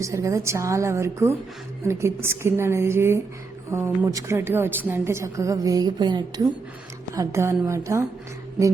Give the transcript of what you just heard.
చూసారు కదా, చాలా వరకు మనకి స్కిన్ అనేది ముడుచుకున్నట్టుగా వచ్చింది, అంటే చక్కగా వేగిపోయినట్టు అర్థం అనమాట. దీన్ని.